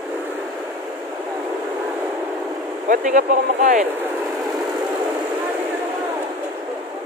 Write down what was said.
Ba't di ka pa kumakain?